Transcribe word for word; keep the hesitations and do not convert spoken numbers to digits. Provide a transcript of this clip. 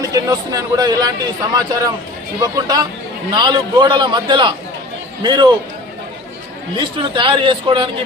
ఎన్ని వస్తున్నాయని కూడా ఎలాంటి సమాచారం ఇవ్వకుండా నాలుగు గోడల మధ్యలో మీరు లిస్టును తయారు చేసుకోవడానికి.